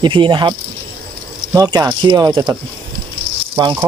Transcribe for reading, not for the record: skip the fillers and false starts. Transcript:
EP นะครับ นอกจากที่เราจะตัด วางข้อ